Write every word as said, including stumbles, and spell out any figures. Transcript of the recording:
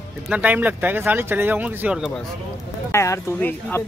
इतना टाइम लगता है कि साले चले जाऊंगा किसी और के पास। यार तू भी अब।